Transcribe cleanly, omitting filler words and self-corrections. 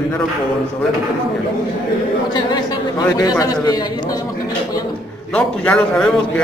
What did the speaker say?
Dinero con Sobrino Cristian. Muchas gracias, No, de qué, ya sabes que ahí estaremos también apoyando. No, pues ya lo sabemos que.